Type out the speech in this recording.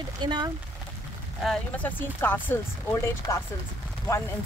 In a you must have seen castles, old age castles, one in